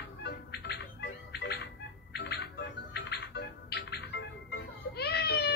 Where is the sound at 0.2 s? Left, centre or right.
Left.